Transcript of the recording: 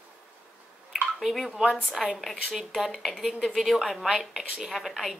Maybe once I'm actually done editing the video, I might actually have an idea.